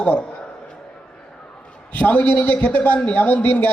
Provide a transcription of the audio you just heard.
করো। স্বামীজি নিজে খেতে পাননি, এমন দিন।